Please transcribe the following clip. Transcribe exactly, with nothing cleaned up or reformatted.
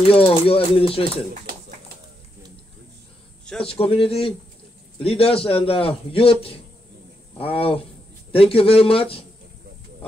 Your, your administration. Church community leaders and uh, youth, uh, thank you very much.